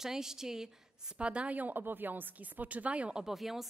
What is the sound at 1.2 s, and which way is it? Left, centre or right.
Speech, right.